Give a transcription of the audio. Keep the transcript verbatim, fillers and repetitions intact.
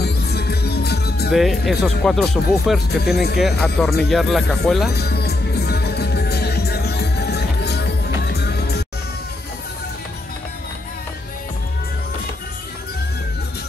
De esos cuatro subwoofers que tienen que atornillar la cajuela.